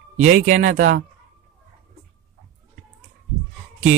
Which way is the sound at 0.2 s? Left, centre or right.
Right.